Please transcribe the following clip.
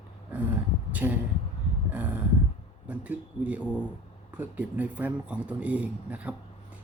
แชร์ บันทึกวิดีโอเพื่อเก็บในแฟ้มของตนเองนะครับ